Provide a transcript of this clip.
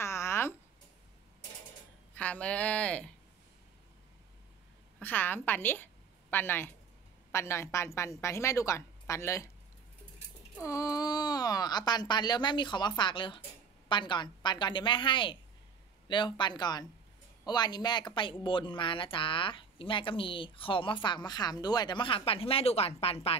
ขาม ขามเอ้ย มะขามปั่นดิ ปั่นหน่อย ปั่นหน่อย ปั่นปั่นปั่นให้แม่ดูก่อน ปั่นเลย อ๋อเอาปั่นปั่นเร็วแม่มีของมาฝากเร็ว ปั่นก่อน ปั่นก่อนเดี๋ยวแม่ให้ เร็วปั่นก่อน เมื่อวานนี้แม่ก็ไปอุบลมานะจ๊ะอีแม่ก็มีของมาฝากมะขามด้วย แต่มะขามปั่นให้แม่ดูก่อน ปั่นปั่น